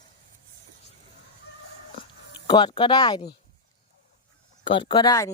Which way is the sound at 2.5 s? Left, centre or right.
Centre.